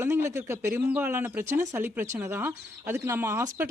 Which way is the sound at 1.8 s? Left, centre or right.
Right.